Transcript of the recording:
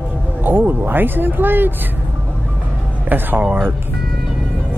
Old license plates? That's hard.